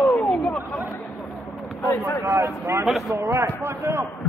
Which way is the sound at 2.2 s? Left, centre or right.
Right.